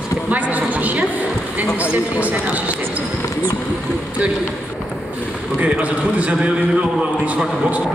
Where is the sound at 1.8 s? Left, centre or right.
Right.